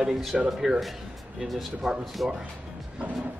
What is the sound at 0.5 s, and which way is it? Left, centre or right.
Speech, centre.